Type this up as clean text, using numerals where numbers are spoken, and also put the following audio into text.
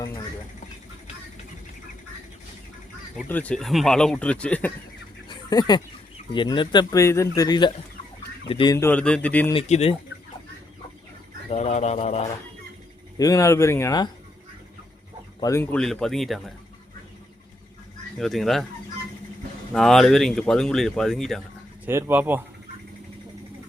நினைக்கிறேன். விட்டுருச்சு, மழை விட்டுருச்சு. என்னத்த பெய்யுதுன்னு தெரியல. திடீர்னு வருது, திடீர்னு நிற்கிது. டாடாடாடாடா. இவங்க நாலு பேர் இங்கண்ணா பதுங்குழியில் பதுங்கிட்டாங்க. இங்க பார்த்தீங்களா, நாலு பேர் இங்கே பதுங்குழியில் பதுங்கிட்டாங்க. சரி பார்ப்போம்.